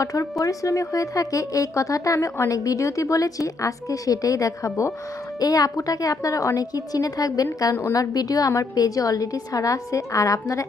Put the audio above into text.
কঠোর পরিশ্রমী হয়ে থাকে, এই কথাটা আমি অনেক ভিডিওতে বলেছি, আজকে সেটাই দেখাবো। এই আপুটাকে আপনারা অনেকেই চিনে থাকবেন, কারণ ওনার ভিডিও আমার পেজে অলরেডি ছাড়া আছে। আর আপনারা